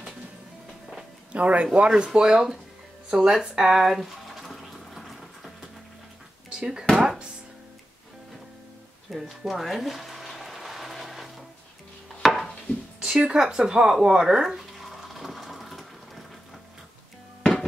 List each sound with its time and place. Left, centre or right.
1.3 s speech: right
3.1 s a sound: centre
6.5 s speech: centre
7.0 s chopping: centre
9.1 s speech: centre
9.5 s a sound: centre
12.2 s wood: centre
13.0 s speech: centre
14.8 s a sound: centre